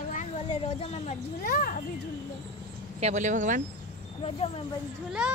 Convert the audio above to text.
भगवान बोले रोजों में मत झूलो, अभी झूल लो। क्या बोले भगवान? रोजों में मत झूलो।